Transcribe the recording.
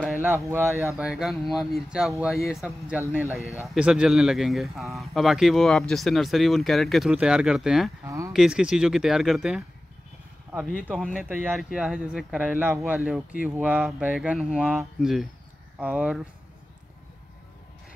करेला हुआ या बैगन हुआ, मिर्चा हुआ, ये सब जलने लगेगा। ये सब जलने लगेंगे। हाँ। और बाकी वो आप जिससे नर्सरी उन कैरेट के थ्रू तैयार करते हैं, हाँ। किस किस चीज़ों की तैयार करते हैं? अभी तो हमने तैयार किया है जैसे करेला हुआ, लौकी हुआ, बैगन हुआ जी, और।